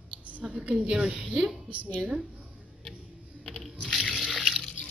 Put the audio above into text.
صافي كنديروا الحليب، بسم الله.